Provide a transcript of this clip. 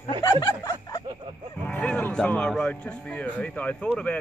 Here's a little song I wrote just for you, Heath. I thought about.